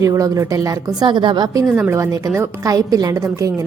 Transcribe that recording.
വ്ളോഗിലോട്ട് എല്ലാവർക്കും സ്വാഗതം. അപ്പോൾ ഇന്ന് നമ്മൾ വന്നേക്കുന്നത് കയ്പില്ലാണ്ട് നമുക്ക് എങ്ങനെ